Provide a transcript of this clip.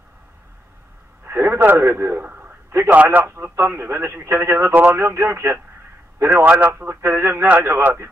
Seni mi tarif ediyor? Diyor ki ahlaksızlıktan diyor. Ben de şimdi kendi kendime dolanıyorum, diyorum ki benim ahlaksızlık derecem ne acaba diyor.